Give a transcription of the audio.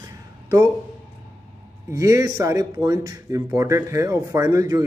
तो ये सारे पॉइंट इम्पॉर्टेंट है। और फाइनल जो